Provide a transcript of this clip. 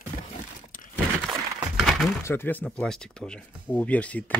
Ну, соответственно, пластик тоже. У версии